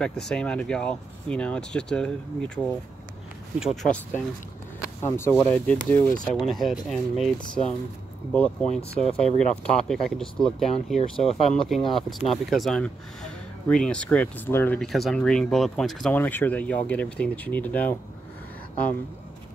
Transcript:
The same out of y'all. You know, it's just a mutual trust thing. So what I did do is I went ahead and made some bullet points. So if I ever get off topic, I can just look down here. So if I'm looking up, it's not because I'm reading a script. It's literally because I'm reading bullet points, because I want to make sure that y'all get everything that you need to know.